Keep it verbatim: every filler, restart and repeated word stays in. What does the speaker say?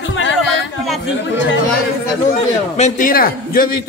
Mentira, yo he visto.